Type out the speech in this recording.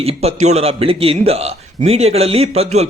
27ರ ಬೆಳಗ್ಗೆಯಿಂದ ಮೀಡಿಯಾಗಳಲ್ಲಿ ಪ್ರಜ್ವಲ್.